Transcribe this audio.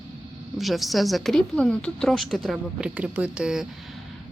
Вже все закріплено. Тут трошки треба прикріпити.